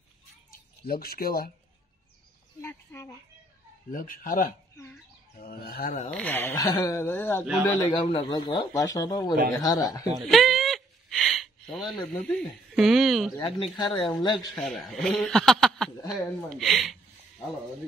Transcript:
લક્ષ કેવા? લક્ષ હારા. હારા હો. આ કુંડેલી ગામના છોકરા પાછા ન બોલે કે હારા. સવાલ જ નથી ને. યાજ્ઞિક હારા એમ લક્ષ હારા. જય હનુમાન. હાલો.